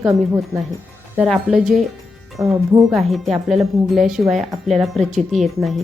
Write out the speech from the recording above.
कमी होत नाही. तर आपलं जे भोग आहे ते आपल्याला भोगल्याशिवाय आपल्याला प्रचिती येत नाही.